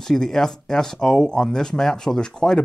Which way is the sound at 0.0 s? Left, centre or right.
Centre.